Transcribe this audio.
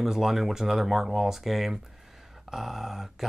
Is London, which is another Martin Wallace game.